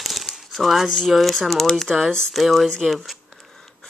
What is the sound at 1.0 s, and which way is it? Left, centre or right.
Speech, centre.